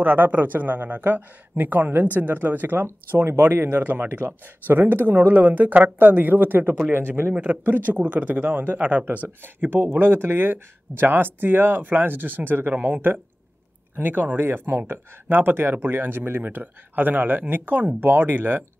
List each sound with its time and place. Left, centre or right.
0.0 s speech: right
7.3 s a man's voice: right